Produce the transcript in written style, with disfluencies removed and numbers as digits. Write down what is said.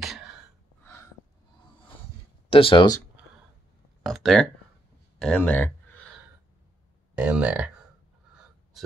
This hose up there and there and there. So